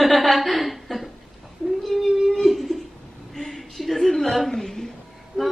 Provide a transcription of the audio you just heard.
She doesn't love me.